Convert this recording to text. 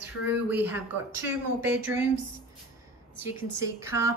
Through, we have got two more bedrooms. As you can see, car